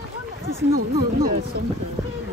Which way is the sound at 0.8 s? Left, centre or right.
Right.